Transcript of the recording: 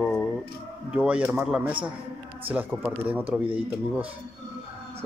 Yo voy a armar la mesa, se las compartiré en otro videito, amigos.